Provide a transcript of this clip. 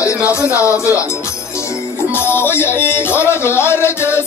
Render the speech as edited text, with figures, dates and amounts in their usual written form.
Ina bina bilan.